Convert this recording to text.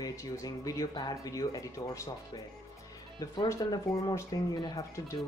It using VideoPad video editor software. The first and the foremost thing you have to do